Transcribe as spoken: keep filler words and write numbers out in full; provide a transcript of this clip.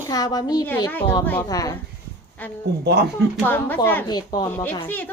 ข่าวว่ามีเพจปลอมบ่ค่ะ อัน กลุ่มปลอม ปลอม ปลอมเพจปลอมบ่ค่ะ เอฟ ซี.